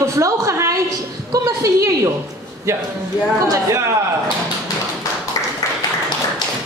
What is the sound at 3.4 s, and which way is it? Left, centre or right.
Speech, right.